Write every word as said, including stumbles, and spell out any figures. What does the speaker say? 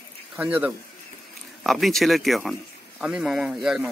খানজাদাবু। আপনি ছেলের কে হন? আমি মামা, এক মামা।